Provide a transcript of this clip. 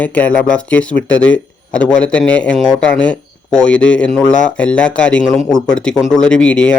Kerala Blasters വിട്ടത്, അതുപോലെ തന്നെ എങ്ങോട്ടാണ് പോയത് എന്നുള്ള എല്ലാ കാര്യങ്ങളും ഉൾപ്പെടുത്തിക്കൊണ്ടുള്ളൊരു വീഡിയോ.